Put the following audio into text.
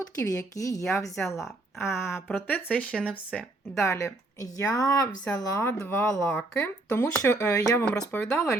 Які я взяла. Проте це ще не все. Далі я взяла два лаки, тому що я вам розповідала.